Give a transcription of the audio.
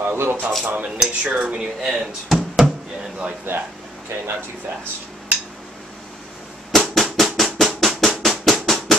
Little tom-tom, and make sure when you end, you end like that. Okay, not too fast.